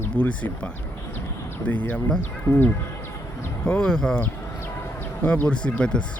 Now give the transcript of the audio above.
বুড়ি চিপা দেখি আমরা। ও হ্যাঁ, বুড়ি চিপাইতেছে।